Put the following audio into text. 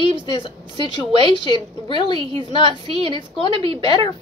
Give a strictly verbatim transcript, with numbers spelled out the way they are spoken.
This situation, really, he's not seeing it's going to be better.